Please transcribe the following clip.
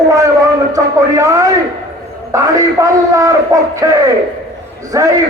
এবং চকরিয়ায় দাঁড়িপাল্লার পক্ষে যেই